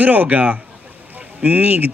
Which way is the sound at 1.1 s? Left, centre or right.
Right.